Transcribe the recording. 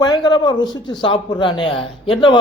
பயங்கரமாக ருசித்து சாப்பிட்றானே, என்னவா?